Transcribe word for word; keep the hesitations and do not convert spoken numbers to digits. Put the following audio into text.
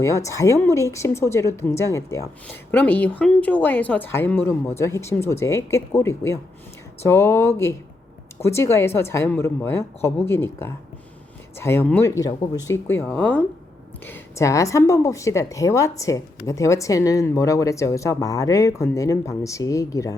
자연물이 핵심 소재로 등장했대요. 그러면 이 황조가에서 자연물은 뭐죠? 핵심 소재 꾀꼬리고요. 저기 구지가에서 자연물은 뭐예요? 거북이니까 자연물이라고 볼 수 있고요. 자, 삼 번 봅시다. 대화체. 그러니까 대화체는 뭐라고 그랬죠? 그래서 말을 건네는 방식이라.